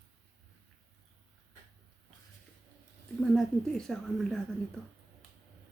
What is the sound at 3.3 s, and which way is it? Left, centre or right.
A woman's voice, centre.